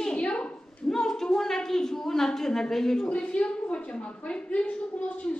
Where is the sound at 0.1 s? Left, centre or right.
Left.